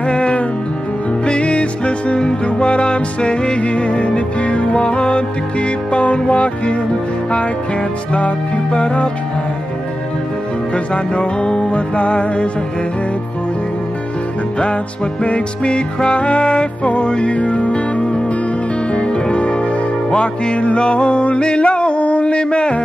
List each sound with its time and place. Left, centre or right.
0.1 s music: left
8.7 s music: left
11.1 s music: left
15.2 s music: left
21.4 s music: left